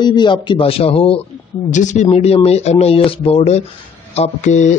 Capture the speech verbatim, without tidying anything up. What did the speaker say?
भी आपकी भाषा हो, जिस भी मीडियम में N आई O S board आपके।